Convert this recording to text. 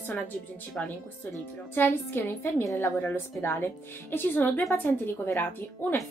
Personaggi principali in questo libro. C'è Alice che è un'infermiera e lavora all'ospedale e ci sono due pazienti ricoverati, uno è